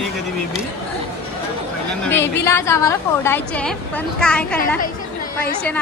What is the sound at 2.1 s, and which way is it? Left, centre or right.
A woman's voice, centre.